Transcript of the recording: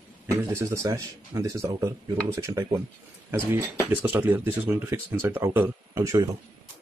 Anyways, this is the sash and this is the outer Eurogroove section type 1. As we discussed earlier, this is going to fix inside the outer. I will show you how.